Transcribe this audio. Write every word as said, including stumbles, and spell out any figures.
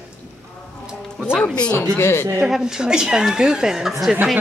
We're What's that mean? being good. They're having too much fun goofing instead of paying.